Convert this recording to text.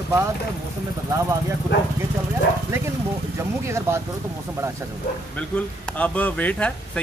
बाद मौसम में बदलाव आ गया, खुले फुग्गे चल रहे हैं, लेकिन जम्मू की अगर बात करो तो मौसम बड़ा अच्छा चल रहा है। बिल्कुल, अब वेट है।